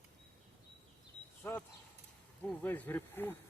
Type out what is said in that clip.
Сад був весь в грибку.